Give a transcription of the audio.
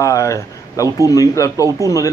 L'autunno.